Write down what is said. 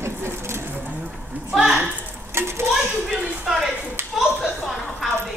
But before you really started to focus on how they